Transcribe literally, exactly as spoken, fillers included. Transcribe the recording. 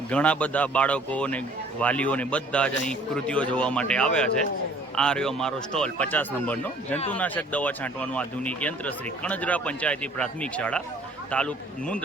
ઘણા બધા બાળકો અને વાલીઓને બધા જ અહીં કૃતિઓ જોવા માટે આવ્યા છે. આ રહ્યો મારો સ્ટોલ પચાસ નંબરનો, જંતુનાશક દવા છાંટવાનું આધુનિક યંત્ર, શ્રી કણજરા પંચાયતી પ્રાથમિક શાળા, તાલુક મુન્દ્રા.